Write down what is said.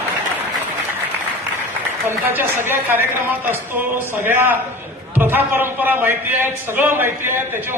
पंथाच्या सगळ्या कार्यक्रमात असतो, सगळ्या प्रथा परंपरा माहिती आहेत, सगळं माहिती आहे. त्याच्यामुळे.